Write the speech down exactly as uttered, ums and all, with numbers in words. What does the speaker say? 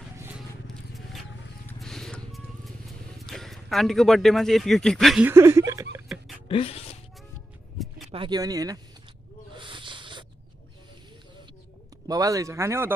आन्टीको बर्थडेमा चाहिँ यतिको केक पाक्यो पाक्यो नि होइन, बबाल रहेछ। खाने हो।